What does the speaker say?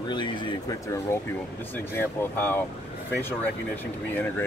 Really easy and quick to enroll people, but this is an example of how facial recognition can be integrated.